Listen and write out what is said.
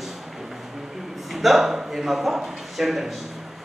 This is the aim of the sentence.